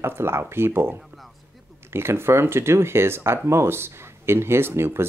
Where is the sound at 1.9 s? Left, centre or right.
Right.